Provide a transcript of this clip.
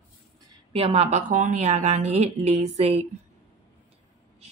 ပြီးတော့မှပခုံးနေရာကနေလေးစိတ်။